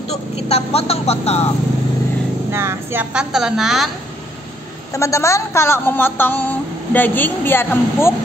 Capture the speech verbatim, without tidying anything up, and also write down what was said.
Untuk kita potong-potong. Nah, siapkan telenan. Teman-teman, kalau memotong daging biar empuk,